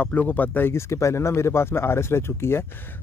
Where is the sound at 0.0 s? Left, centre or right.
Left.